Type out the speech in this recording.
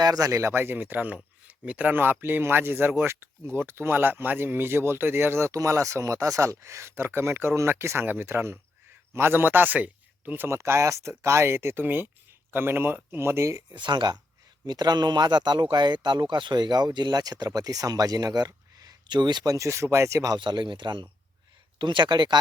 तयार झालेला पाहिजे मित्रांनो. मित्रांनो, आपली माझी जर गोष्ट तुम्हाला माझी मी जे बोलतोय ते जर तुम्हाला सहमत असाल तर कमेंट करून नक्की सांगा मित्रांनो. माझं मत असं आहे, तुमचं मत काय असतं, काय आहे ते तुम्ही कमेंटमध्ये सांगा मित्रांनो. माझा तालुका आहे तालुका सोयगाव, जिल्हा छत्रपती संभाजीनगर. 24-25 रुपयाचे भाव चालू आहे मित्रांनो. तुमच्याकडे काय?